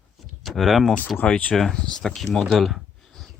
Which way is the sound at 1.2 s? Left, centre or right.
Centre.